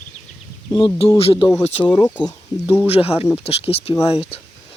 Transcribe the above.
Ну, дуже довго цього року, дуже гарно пташки співають.